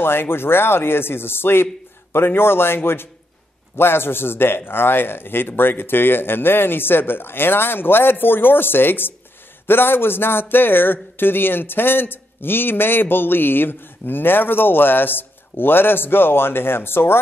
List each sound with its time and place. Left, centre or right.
0.0 s speech: left